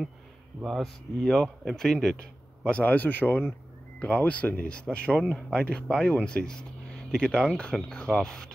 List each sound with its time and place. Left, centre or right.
0.7 s speech: centre